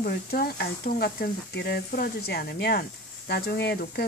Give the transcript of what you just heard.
물통, 알통 같은 붓기를 풀어주지 않으면 나중에 노폐.